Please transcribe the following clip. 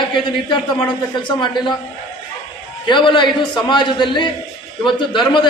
ಯಾಕೆ ಇದನ್ನು ಇತ್ಯರ್ಥ ಮಾಡುವಂಥ ಕೆಲಸ ಮಾಡಲಿಲ್ಲ? ಕೇವಲ ಇದು ಸಮಾಜದಲ್ಲಿ ಇವತ್ತು ಧರ್ಮದ.